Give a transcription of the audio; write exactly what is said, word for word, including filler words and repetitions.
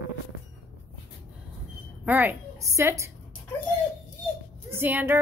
All right, sit. Xander.